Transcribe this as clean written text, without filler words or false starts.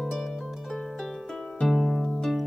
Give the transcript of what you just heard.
(no speech)